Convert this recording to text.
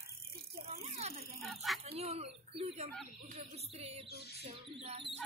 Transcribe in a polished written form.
Они к людям уже быстрее идут, чем... Да.